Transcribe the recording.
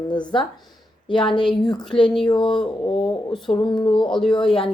Yani yükleniyor, o sorumluluğu alıyor. Yani.